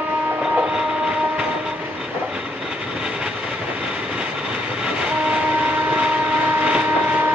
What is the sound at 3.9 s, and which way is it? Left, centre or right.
Train, centre.